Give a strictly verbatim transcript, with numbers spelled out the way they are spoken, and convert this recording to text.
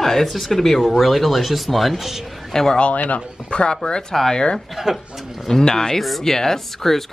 It's just gonna be a really delicious lunch, and we're all in a proper attire. Nice, yes, cruise.